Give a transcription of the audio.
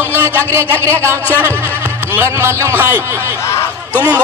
ना जागरिया जागरिया गावच्यान मन मालूम हाय। तुम।